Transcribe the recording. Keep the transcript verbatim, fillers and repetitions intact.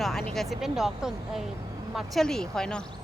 เนาะอันนี้ก็สิเป็นดอกต้นไอ้มักเชอรี่ข่อยเนาะ